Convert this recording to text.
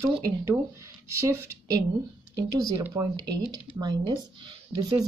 2 into shift in into 0.8 minus, this is